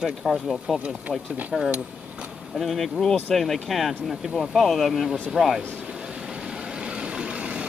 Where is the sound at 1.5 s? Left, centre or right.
Centre.